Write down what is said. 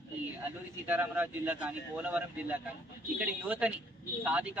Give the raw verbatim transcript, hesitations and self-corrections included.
ఈ అల్లూరి సీతారామరాజు జిల్లా కానీ, పోలవరం జిల్లా కానీ, ఇక్కడ యువతని సాధిక.